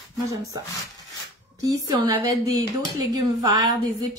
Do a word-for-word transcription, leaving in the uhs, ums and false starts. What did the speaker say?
Moi, j'aime ça. Puis si on avait des d'autres légumes verts, des épinards,